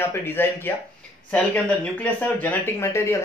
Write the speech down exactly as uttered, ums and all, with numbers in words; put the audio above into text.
यहाँ पे डिजाइन किया। सेल के अंदर न्यूक्लियस है और जेनेटिक मटेरियल।